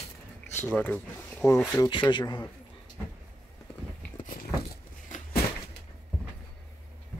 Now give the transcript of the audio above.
This is like a oil field treasure hunt.